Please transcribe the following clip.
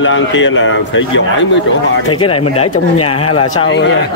Lan kia là phải giỏi mới trổ hoa. Thì cái này mình để trong nhà hay là sao?